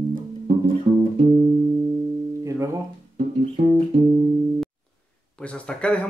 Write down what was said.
Y luego, pues hasta acá dejamos.